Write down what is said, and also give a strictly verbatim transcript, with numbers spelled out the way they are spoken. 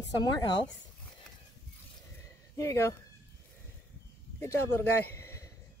Somewhere else. Here you go. Good job, little guy.